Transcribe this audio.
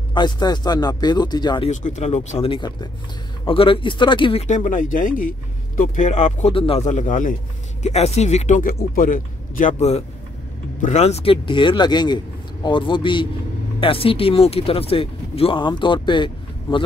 आहिस्ता आहिस्ता नापेद होती जा रही है, उसको इतना लोग पसंद नहीं करते। अगर इस तरह की विकटें बनाई जाएंगी तो फिर आप खुद अंदाज़ा लगा लें कि ऐसी विकटों के ऊपर जब रन्स के ढेर लगेंगे और वो भी ऐसी टीमों की तरफ से जो आम तौर पे मतलब।